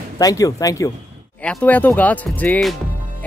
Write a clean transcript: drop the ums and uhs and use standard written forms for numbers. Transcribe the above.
Thank you, thank you. এত এত গাছ যে।